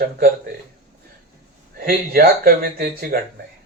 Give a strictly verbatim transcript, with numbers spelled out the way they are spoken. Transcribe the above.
करते. हे या कवितेची घटना आहे.